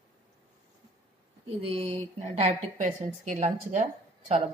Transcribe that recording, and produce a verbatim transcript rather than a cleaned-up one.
ఇది డయాబెటిక్ పేషెంట్స్కి లంచ్గా చాలా.